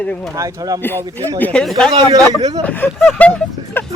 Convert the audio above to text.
ଭାଇ ଛଡା, ଆମକୁ ଆଉ କିଛି।